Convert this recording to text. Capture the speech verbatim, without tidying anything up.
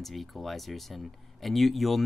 Equalizers, and, and you, you'll